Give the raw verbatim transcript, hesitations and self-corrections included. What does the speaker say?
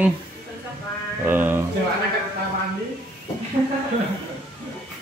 Uh.